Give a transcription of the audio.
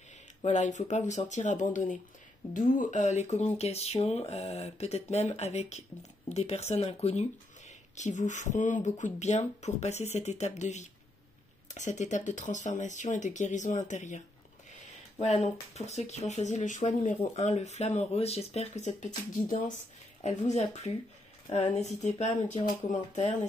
Voilà, il ne faut pas vous sentir abandonné. D'où les communications, peut-être même avec des personnes inconnues, qui vous feront beaucoup de bien pour passer cette étape de vie, cette étape de transformation et de guérison intérieure. Voilà, donc pour ceux qui ont choisi le choix numéro 1, le flamant rose, j'espère que cette petite guidance, elle vous a plu. N'hésitez pas à me dire en commentaire.